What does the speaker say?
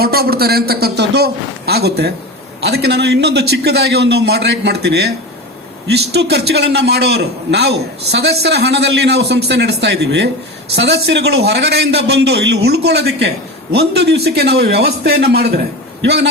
ಹೊರಟೋಗ್ಬಿಡ್ತಾರೆ ಅಂತಕ್ಕಂಥದ್ದು ಆಗುತ್ತೆ. ಅದಕ್ಕೆ ನಾನು ಇನ್ನೊಂದು ಚಿಕ್ಕದಾಗಿ ಒಂದು ಮಾಡ್ರೇಟ್ ಮಾಡ್ತೀನಿ. ಇಷ್ಟು ಖರ್ಚುಗಳನ್ನ ಮಾಡೋರು ನಾವು ಸದಸ್ಯರ ಹಣದಲ್ಲಿ ನಾವು ಸಂಸ್ಥೆ ನಡೆಸ್ತಾ ಇದ್ದೀವಿ. ಸದಸ್ಯರುಗಳು ಹೊರಗಡೆಯಿಂದ ಬಂದು ಇಲ್ಲಿ ಉಳ್ಕೊಳ್ಳೋದಕ್ಕೆ ಒಂದು ದಿವಸಕ್ಕೆ ನಾವು ವ್ಯವಸ್ಥೆಯನ್ನ ಮಾಡಿದ್ರೆ ಇವಾಗ ನಾವು.